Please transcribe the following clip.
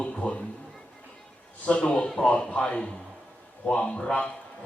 ผล สะดวกปลอดภัย ความรัก